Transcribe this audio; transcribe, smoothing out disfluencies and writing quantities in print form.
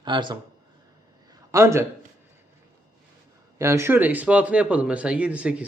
Her zaman. Ancak yani şöyle ispatını yapalım. Mesela 7, 8.